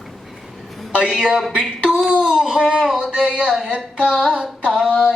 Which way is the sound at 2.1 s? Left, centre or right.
Centre.